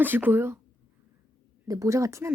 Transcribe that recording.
가지고요. 근데 모자가 티난.